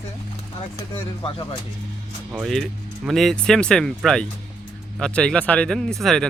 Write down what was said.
আর এক সেট এর পাশাপাশি। ও, এর মানে সেম সেম প্রায়। আচ্ছা, এগুলা ছাড়িয়ে দেন, নিচে ছাড়িয়ে দেন।